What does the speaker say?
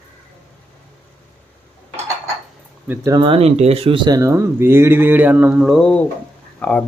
మిత్రమా, నేను టేస్ట్ చూశాను. వేడి వేడి అన్నంలో ఆ.